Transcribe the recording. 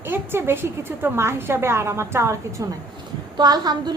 এর চেয়ে বেশি কিছু তো মা হিসাবে আর আমার চাওয়ার কিছু নাই। তো আলহামদুলিল্লাহ।